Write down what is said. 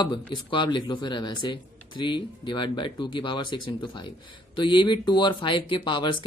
अब इसको आप लिख लो फिर वैसे 3 डिवाइड बाय 2 की पावर 6 इंटू 5, तो ये भी 2 और 5 के पावर्स।